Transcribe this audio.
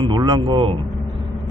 놀란 거.